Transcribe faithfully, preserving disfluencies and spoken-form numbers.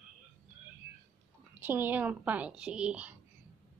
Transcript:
Kucingnya ngapain sih?